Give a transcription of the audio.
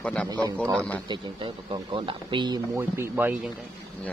ប៉ុន្តែបកកូនដាក់ តិចចឹងទៅបកកូនដាក់2 1 2 3ចឹងទៅ។